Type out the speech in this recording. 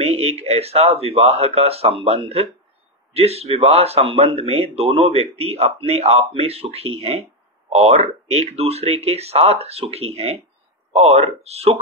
में एक ऐसा विवाह का संबंध जिस विवाह संबंध में दोनों व्यक्ति अपने आप में सुखी हैं और एक दूसरे के साथ सुखी हैं और सुख।